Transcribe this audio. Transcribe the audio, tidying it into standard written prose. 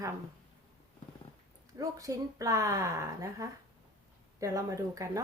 ทำลูกชิ้นปลานะคะ เดี๋ยวเรามาดูกันเนาะ